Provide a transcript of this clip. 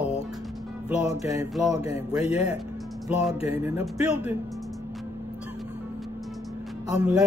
Vlog gang, vlog gang, where you at? Vlog gang in the building. I'm